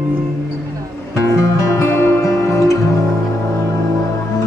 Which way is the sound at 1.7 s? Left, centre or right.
Left.